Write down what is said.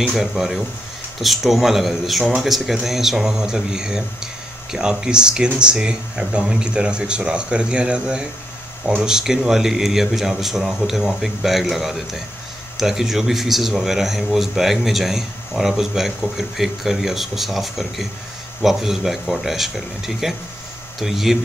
नहीं कर पा रहे हो तो स्टोमा लगा देते हैं। स्टोमा कैसे कहते हैं? स्टोमा का मतलब ये है कि आपकी स्किन से एब्डोमेन की तरफ एक सुराख कर दिया जाता है और उस स्किन वाले एरिया पे जहाँ पे सुराख होता है वहाँ पे एक बैग लगा देते हैं ताकि जो भी फीसेस वगैरह हैं वो उस बैग में जाएं और आप उस बैग को फिर फेंक कर या उसको साफ़ करके वापस उस बैग को अटैच कर लें। ठीक है, तो ये।